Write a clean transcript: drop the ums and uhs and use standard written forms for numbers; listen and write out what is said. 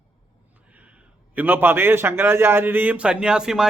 ഇന്ന് പതേ ശങ്കരാചാര്യരെയും സന്യാസിമാരെയും.